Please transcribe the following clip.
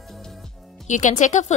You can take a photo.